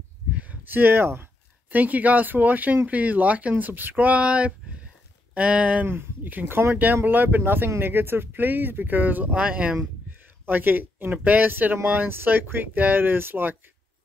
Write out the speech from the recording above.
So yeah, thank you guys for watching. Please like and subscribe, and you can comment down below, but nothing negative please, because I get in a bad state of mind so quick that it's like